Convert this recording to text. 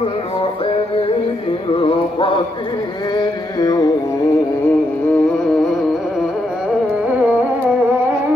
حزب خبير.